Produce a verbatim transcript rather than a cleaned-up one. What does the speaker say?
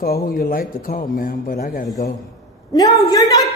Call who you like to call, ma'am, but I gotta go. No, you're not.